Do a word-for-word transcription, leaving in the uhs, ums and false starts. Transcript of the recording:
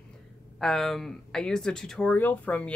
Um, I used a tutorial from